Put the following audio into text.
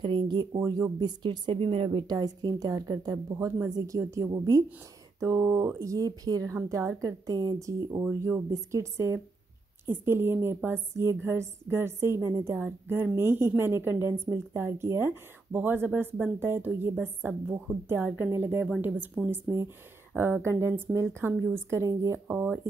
करेंगे Oreo biscuit से भी मेरा बेटा आइसक्रीम तैयार करता है, बहुत मज़े की होती है वो भी। तो ये फिर हम तैयार करते हैं जी ओरियो बिस्किट से। इसके लिए मेरे पास ये घर से ही मैंने तैयार, घर में ही मैंने कंडेंस मिल्क तैयार किया है, बहुत ज़बरदस्त बनता है। तो ये बस अब वो खुद तैयार करने लगा है। 1 टेबल स्पून इसमें कंडेंस मिल्क हम यूज़ करेंगे और।